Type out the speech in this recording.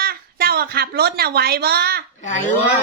เจ้าอะขับรถน่ะไหวบ่ ไหวบ่